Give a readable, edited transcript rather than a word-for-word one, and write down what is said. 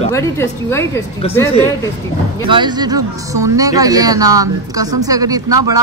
Very tasty, very tasty, very tasty. Guys ये जो सोने का ये है ना, कसम से अगर इतना बड़ा।